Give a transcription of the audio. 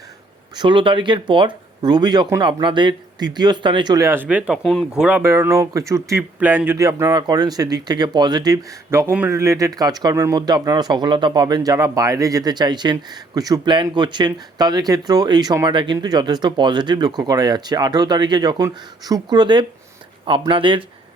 16 তারিখের পর রবি যখন আপনাদের তৃতীয় স্থানে চলে আসবে, তখন ঘোরা বেড়ানো, কিছু ট্রিপ প্ল্যান যদি আপনারা করেন, সেদিক থেকে positive. Document related কাজকর্মের মধ্যে আপনারা সফলতা পাবেন। যারা বাইরে যেতে চাইছেন, কিছু প্ল্যান করছেন, তাদের ক্ষেত্রেও এই সময়টা কিন্তু যথেষ্ট পজিটিভ লক্ষ্য করা যাচ্ছে। 18 তারিখে যখন শুক্রদেব আপনাদের